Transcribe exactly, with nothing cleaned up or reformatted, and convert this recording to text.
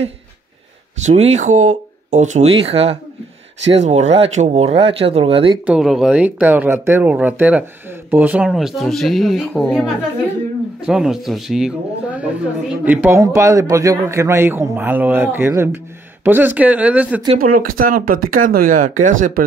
Su hijo o su hija, si es borracho, borracha, drogadicto, drogadicta, ratero, ratera, pues son nuestros Son nuestros hijos. Son nuestros hijos. Y para un padre, pues yo creo que no hay hijo malo, ¿verdad? Que, pues es que en este tiempo lo que estábamos platicando, ya, que ya se perdió.